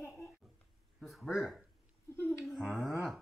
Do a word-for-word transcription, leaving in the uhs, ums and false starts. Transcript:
这啥味儿啊？啊。